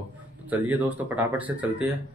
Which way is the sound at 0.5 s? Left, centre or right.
Centre.